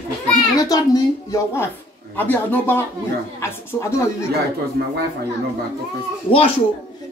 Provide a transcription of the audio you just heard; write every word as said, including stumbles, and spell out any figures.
You connected me, your wife. Abi Anoba. Yeah. I, so I don't know you. Yeah, it was my wife and your number. Wash o.